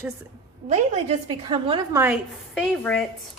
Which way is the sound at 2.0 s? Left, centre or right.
Centre.